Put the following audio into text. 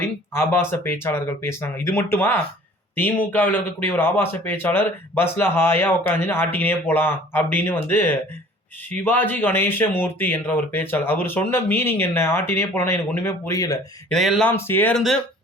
ஆபாச பேச்சாளர்கள் பேசினாங்க. இது மட்டுமா? திமுகவில் இருக்கக்கூடிய ஒரு ஆபாச பேச்சாளர் பஸ்ல ஹாயா உட்காந்துன்னு ஆட்டிக்கினே போலாம் அப்படின்னு வந்து சிவாஜி கணேசமூர்த்தி என்ற ஒரு பேச்சாளர் அவர் சொன்ன மீனிங் என்ன? ஆட்டினே போலாம்னா எனக்கு ஒண்ணுமே புரியல. இதையெல்லாம் சேர்ந்து